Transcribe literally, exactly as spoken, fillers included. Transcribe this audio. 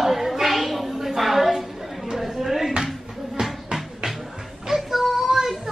Tôi.